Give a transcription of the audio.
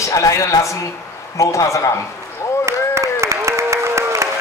Alleine lassen, No Pasaran.